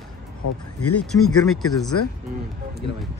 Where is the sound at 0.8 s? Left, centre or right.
Left.